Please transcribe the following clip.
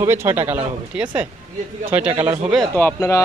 হবে, 6টা কালার হবে, ঠিক আছে, 6টা কালার হবে। তো আপনারা